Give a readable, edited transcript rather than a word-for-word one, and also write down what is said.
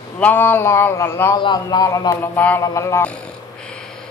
La la la la la la la la la la la la.